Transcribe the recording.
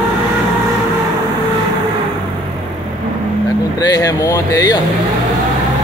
Tá com 3 remontes aí, ó.